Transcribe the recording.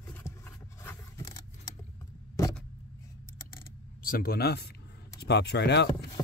Simple enough. Just pops right out.